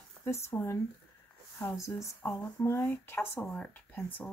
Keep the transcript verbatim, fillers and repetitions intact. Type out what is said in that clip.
This one houses all of my Castle Art pencils.